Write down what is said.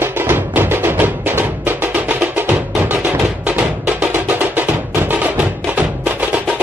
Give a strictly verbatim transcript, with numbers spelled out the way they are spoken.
(no speech)